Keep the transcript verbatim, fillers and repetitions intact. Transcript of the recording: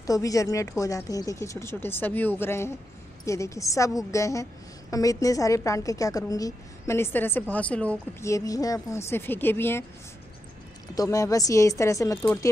तो भी जर्मिनेट हो जाते हैं। देखिए छोटे छोटे सभी उग रहे हैं, ये देखिए सब उग गए हैं। और मैं इतने सारे प्लांट के क्या करूँगी, मैंने इस तरह से बहुत से लोगों को दिए भी हैं, बहुत से फेंके भी हैं। तो मैं बस ये इस तरह से मैं तोड़ती।